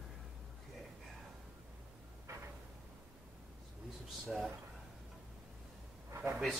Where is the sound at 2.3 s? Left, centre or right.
Right.